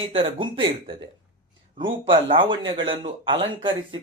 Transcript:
ಸ್ನೇಹಿತರ ಗುಂಪೇ ಇರ್ತದೆ. ರೂಪ ಲಾವಣ್ಯಗಳನ್ನು ಅಲಂಕರಿಸಿ.